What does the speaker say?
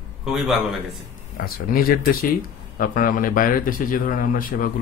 খুবই ভালো লেগেছে। আচ্ছা, নিজের দেশেই আপনারা মানে বাইরের দেশে যে ধরনের আমরা সেবাগুলো।